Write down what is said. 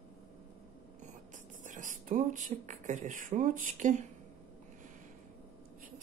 Вот этот росточек, корешочки. Сейчас.